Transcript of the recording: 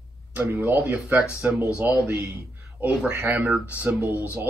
I mean, with all the effect cymbals, all the overhammered cymbals, all